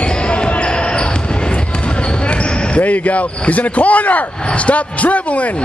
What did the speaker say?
There you go. He's in a corner. Stop dribbling.